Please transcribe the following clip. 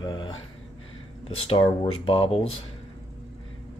The Star Wars baubles.